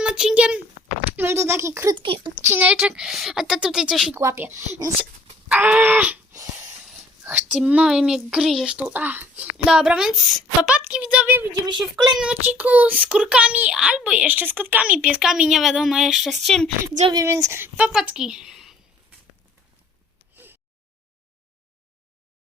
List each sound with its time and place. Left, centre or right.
0.0 s a child's voice: centre
1.1 s speech: right
2.0 s speech: right
2.5 s speech: right
2.9 s speech: centre
4.1 s speech: right
5.5 s speech: centre
6.8 s a sound: centre
7.9 s a woman's voice: centre
17.2 s speech: right
17.6 s a woman's voice: centre
20.3 s a sound: right